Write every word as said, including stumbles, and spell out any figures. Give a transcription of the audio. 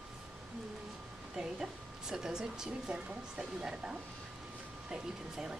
There you go. So those are two examples that you read about that you can say like.